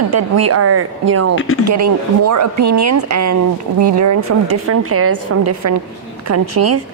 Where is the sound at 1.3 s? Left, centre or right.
Left.